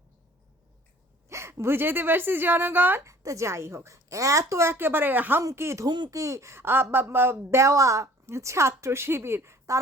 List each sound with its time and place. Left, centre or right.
1.3 s a woman's voice: right
3.0 s a woman's voice: right
5.4 s a woman's voice: right
5.8 s speech: right
6.1 s a woman's voice: right